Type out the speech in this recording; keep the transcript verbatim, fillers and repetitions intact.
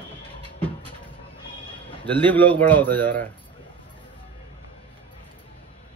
जल्दी ब्लॉग बड़ा होता जा रहा है।